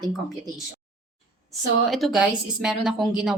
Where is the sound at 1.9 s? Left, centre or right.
Centre.